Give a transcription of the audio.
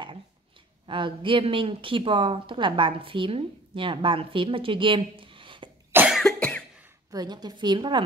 Gaming keyboard tức là bàn phím nha, bàn phím mà chơi game với những cái phím rất là.